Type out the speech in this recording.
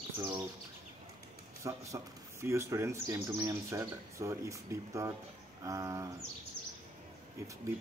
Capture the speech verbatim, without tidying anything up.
So, so, so few students came to me and said, so if Deep Thought, uh, if Deep